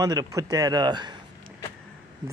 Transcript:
Wanted to put that.